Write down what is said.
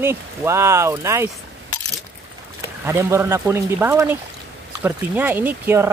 Nih, wow, nice. Ada yang berwarna kuning di bawah nih. Sepertinya ini keong.